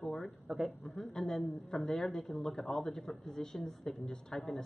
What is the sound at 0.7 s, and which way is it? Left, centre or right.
A man's voice, centre.